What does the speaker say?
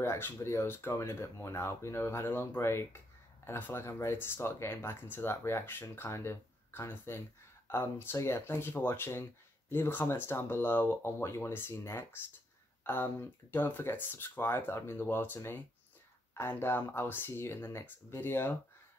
Reaction videos going a bit more now. You know, we've had a long break and I feel like I'm ready to start getting back into that reaction kind of thing. So yeah, thank you for watching. Leave a comments down below on what you want to see next. Don't forget to subscribe, that would mean the world to me. And I will see you in the next video.